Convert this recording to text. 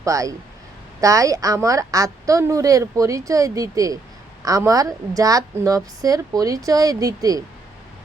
পাই। তাই আমার আত্মনূরের পরিচয় দিতে, আমার জাত নফসের পরিচয় দিতে।